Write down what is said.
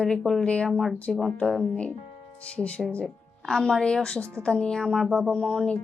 করলে আমার জীবন তো এমনি শেষ হয়ে যাবে। আমার এই অসুস্থতা নিয়ে আমার বাবা মা অনেক।